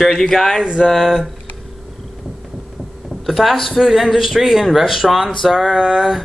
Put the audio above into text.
You guys, the fast food industry and restaurants are